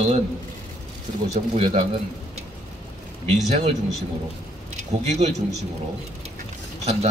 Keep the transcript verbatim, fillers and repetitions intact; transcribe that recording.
그리고 정부 여당은 민생을 중심으로, 국익을 중심으로 판단.